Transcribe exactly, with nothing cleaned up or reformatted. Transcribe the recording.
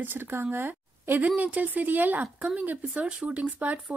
நடிச்சிருக்காங்க. Ethirneechal serial upcoming episode shooting spot.